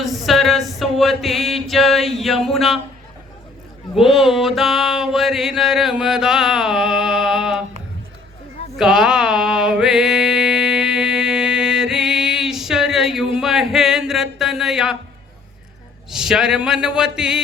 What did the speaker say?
Saraswati च यमुना गोदावरी नर्मदा कावेरी शरयू महेंद्र तनया शर्मण्वती.